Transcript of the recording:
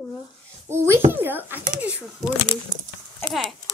Well, we can go. I can just record you. Okay.